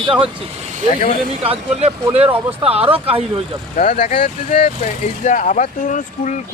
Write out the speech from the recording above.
হচ্ছে এই ঢিলেমি কাজ করলে পোলের অবস্থা আরও কাহিল হয়ে যাবে। দাদা, দেখা যাচ্ছে যে এই যে আবার তো ধরুন স্কুল।